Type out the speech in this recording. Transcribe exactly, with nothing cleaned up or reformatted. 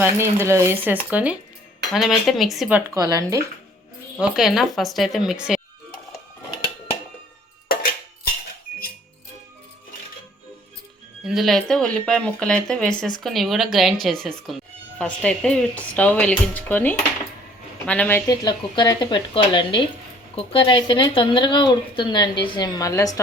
అన్నీ ఇందులో వేసేసుకొని మనమైతే మిక్సీ పట్టుకోవాలండి. ఓకేనా? ఫస్ట్ అయితే మిక్సీ ఇందులో అయితే ఉల్లిపాయ ముక్కలు అయితే వేసేసుకొని ఇవి కూడా గ్రైండ్ చేసేసుకుందాం. ఫస్ట్ అయితే స్టవ్ వెలిగించుకొని మనమైతే ఇట్లా కుక్కర్ అయితే పెట్టుకోవాలండి. కుక్కర్ అయితేనే తొందరగా ఉడుకుతుందండి. మళ్ళీ స్టవ్.